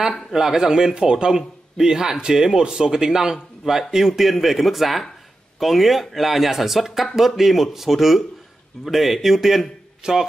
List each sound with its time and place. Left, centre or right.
0.3 s a man's voice: centre
10.0 s a man's voice: centre